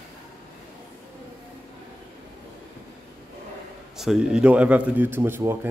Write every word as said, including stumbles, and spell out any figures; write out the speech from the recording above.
So you, you don't ever have to do too much walking.